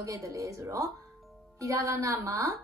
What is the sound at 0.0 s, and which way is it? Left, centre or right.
A woman's voice, right.